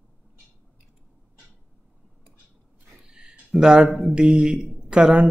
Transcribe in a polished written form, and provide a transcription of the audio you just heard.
That the current